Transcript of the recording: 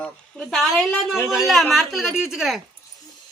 உங்க தலையெல்லாம் தொங்கும் இல்ல, மரத்துல கட்டி வச்சுக்கிறேன்.